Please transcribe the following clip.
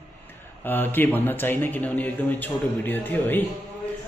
के भन्न चाहिनँ, किनभने एकदमै छोटो भिडियो थियो है।